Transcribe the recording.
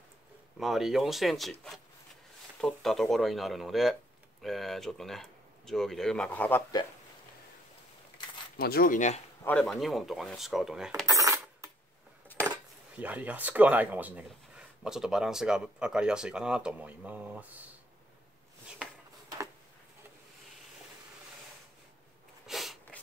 周り4センチ取ったところになるので、ちょっとね定規でうまく測って、まあ、定規ねあれば2本とかね使うとねやりやすくはないかもしれないけど、まあ、ちょっとバランスが分かりやすいかなと思います。